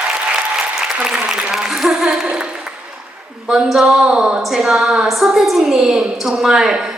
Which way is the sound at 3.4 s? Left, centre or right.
Centre.